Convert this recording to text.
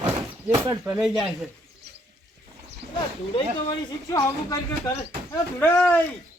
એક જ ભલાઈ જાય છે. ધુડાઈ તો વળી શીખશો હમું કરી કે કરે. એ ધુડાઈ.